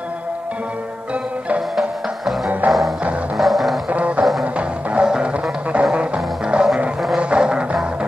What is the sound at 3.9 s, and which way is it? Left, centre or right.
Music, right.